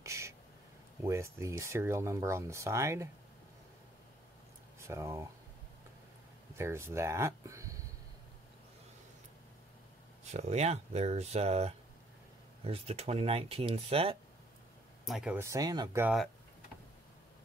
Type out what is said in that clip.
With the serial number on the side. So there's that. So yeah, there's the 2019 set. Like I was saying, I've got